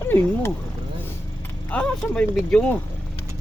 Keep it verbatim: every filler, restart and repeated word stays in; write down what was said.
Ano yun mo? Ah, saan ba yung video mo?